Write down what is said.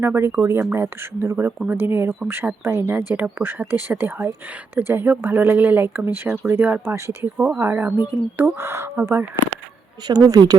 বাড়ি করি আমরা এত সুন্দর করে কোনোদিনও এরকম স্বাদ পাই না যেটা প্রসাদের সাথে হয়। তো যাই হোক, ভালো লাগলে like comment share করে দিও আর পাশে থেকো। আর আমি কিন্তু আবার সঙ্গে ভিডিও।